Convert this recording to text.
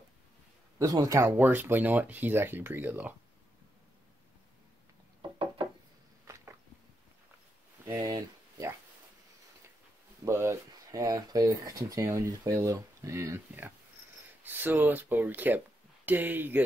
This one's kind of worse, but you know what? He's actually pretty good, though. And, yeah. But, yeah, play some challenges, play a little, and, yeah. So, that's about recap day. You guys.